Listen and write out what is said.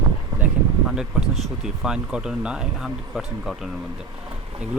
দেখেন 100% সুতি, fine cotton না, 100% কটনের মধ্যে এগুলো।